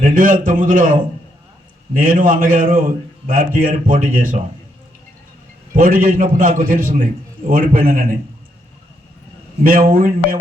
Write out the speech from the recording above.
2009లో నేను అన్నగారు బాబ్జీ గారు పోటీ చేసాం. పోటీ చేసినప్పుడు నాకు తెలిసింది ఓడిపోయినానని. మేము.